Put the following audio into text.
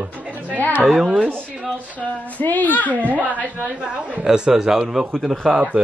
Ja. Hé jongens? Zeker. Hij is wel even houden. Ja, ze houden hem wel goed in de gaten.